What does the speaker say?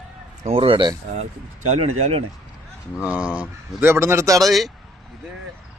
100 രൂപയുടെ. ചാലുവാണ്, ചാലുവാണ്. ആ, ഇത് എവിടെ നിന്ന് എടുത്താടാ? ഇത്?